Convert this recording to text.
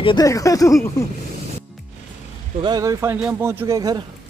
देखो तू। तो गाइस अभी फाइनली हम पहुंच चुके हैं घर।